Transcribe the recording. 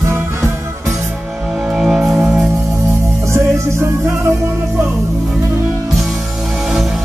I say she's some kind of wonderful.